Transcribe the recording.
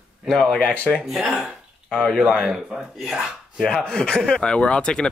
No, like actually? Yeah. Oh, you're lying. Yeah. Yeah. All right, we're all taking a